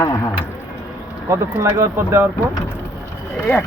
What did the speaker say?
হ্যাঁ হ্যাঁ। কতক্ষণ লাগে ওর পর দেওয়ার পর? এই এক।